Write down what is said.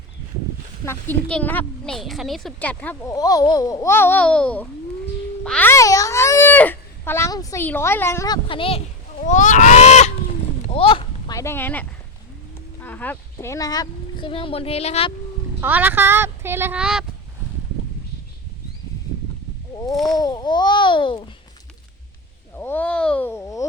หนักจริงๆนะครับนี่คันนี้สุดจัดครับ โอ้โหโอ้โหโอ้โห ไปเอ้ยพลัง 400 แรงนะครับคันนี้ โอ้ โอ้ไปได้ไงเนี่ย ครับ test นะครับ ขึ้นข้างบน test เลยครับ พอแล้วครับ test เลยครับ โอ้โอ้ โอ้